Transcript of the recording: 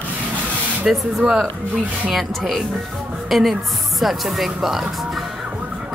This is what we can't take, and it's such a big box.